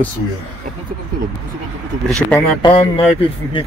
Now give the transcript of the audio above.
Interesuje. A po co pan to robi? Po co pan to fotografuje? Proszę pana, pan najpierw niech